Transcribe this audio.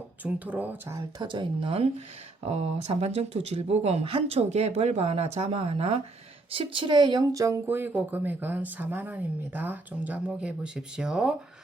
중토로 잘 터져 있는 삼반정투 질부금 한 촉에 벌브 하나 자마 하나 17에 0.9이고 금액은 4만원입니다. 종자목 해보십시오.